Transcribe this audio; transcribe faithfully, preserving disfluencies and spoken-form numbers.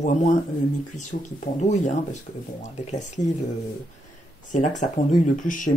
On voit moins euh, mes cuisseaux qui pendouillent, hein, parce que bon, avec la sleeve, euh, c'est là que ça pendouille le plus chez